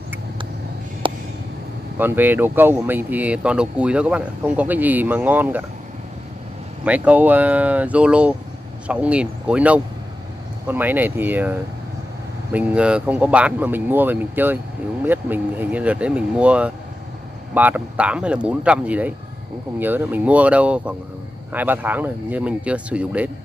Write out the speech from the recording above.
Còn về đồ câu của mình thì toàn đồ cùi thôi các bạn ạ, không có cái gì mà ngon cả. Máy câu Zolo 6000 cối nông. Con máy này thì mình không có bán mà mình mua về mình chơi. Thì không biết, mình hình như đợt đấy mình mua 380 hay là 400 gì đấy, cũng không nhớ nữa. Mình mua ở đâu khoảng 2-3 tháng rồi nhưng mình chưa sử dụng đến.